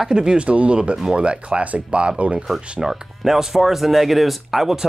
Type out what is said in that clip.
I could have used a little bit more of that classic Bob Odenkirk snark. Now, as far as the negatives, I will tell